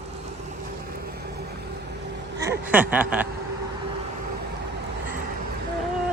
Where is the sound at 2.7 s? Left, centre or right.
Centre.